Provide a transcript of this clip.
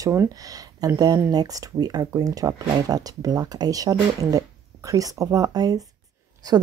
Tone. And then next we are going to apply that black eyeshadow in the crease of our eyes. So.